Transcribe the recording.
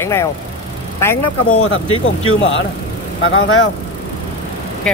Nào tán nắp capo thậm chí còn chưa mở nè, bà con thấy không?